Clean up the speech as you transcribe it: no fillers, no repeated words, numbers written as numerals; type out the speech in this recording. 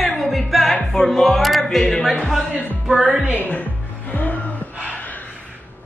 And we'll be back for more videos. My tongue is burning.